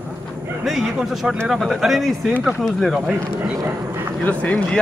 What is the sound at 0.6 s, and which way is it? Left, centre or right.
Speech, centre.